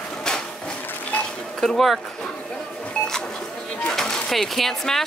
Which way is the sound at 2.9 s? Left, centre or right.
Centre.